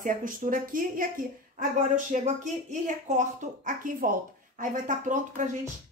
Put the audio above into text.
A costura aqui e aqui. Agora eu chego aqui e recorto aqui em volta. Aí vai estar pronto pra gente.